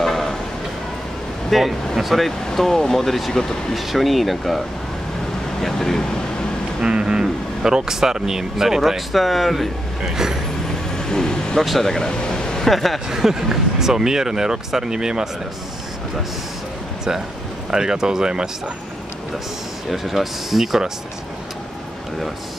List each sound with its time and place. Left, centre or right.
0.0 s vehicle: centre
1.5 s speech: centre
5.6 s speech: centre
6.8 s speech: right; by 9.7 s centre
10.1 s vehicle: centre
11.0 s vehicle: centre
11.6 s speech: centre
11.9 s air conditioning: centre
12.6 s speech: centre
13.1 s speech: centre
17.6 s speech: centre
19.9 s speech: centre